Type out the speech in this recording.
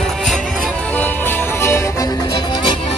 (no speech)